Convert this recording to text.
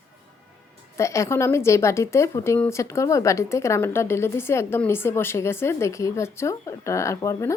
তা এখন আমি যেই বাটিতে পুডিং সেট করবো ওই বাটিতে ক্যারামেলটা ঢেলে দিছি, একদম নিচে বসে গেছে, দেখেই পাচ্ছ, এটা আর পড়বে না।